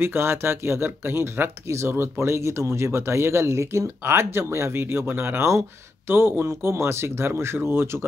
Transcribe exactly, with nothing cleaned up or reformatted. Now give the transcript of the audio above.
भी कहा था कि अगर कहीं रक्त की ज़रूरत पड़ेगी तो मुझे बताइएगा, लेकिन आज जब मैं यह वीडियो बना रहा हूँ तो उनको मासिक धर्म शुरू हो चुका।